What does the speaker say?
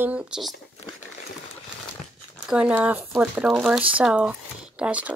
I'm just gonna flip it over so you guys don't.